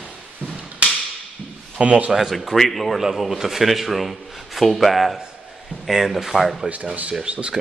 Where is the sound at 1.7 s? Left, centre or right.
Right.